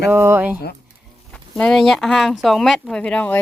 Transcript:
โดย ในระยะห่าง2 เมตรพ่อพี่น้องเอ้ย.